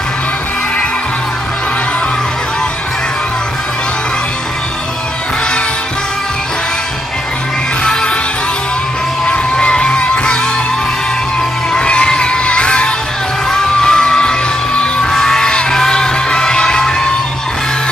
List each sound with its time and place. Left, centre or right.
7.8 s music: centre
9.2 s music: centre
11.7 s music: centre